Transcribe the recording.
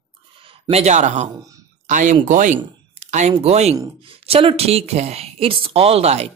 मैं जा रहा हूँ। I am going, I am going. चलो ठीक है। It's all right.